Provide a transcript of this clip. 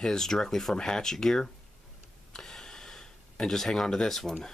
His directly from Hatchetgear and just hang on to this one.